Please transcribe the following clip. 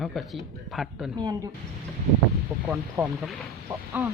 เขาก็สิผัดตัวนี้ แม่นอยู่ อุปกรณ์พร้อมครับ อ๋อ